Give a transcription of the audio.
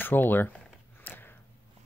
Controller.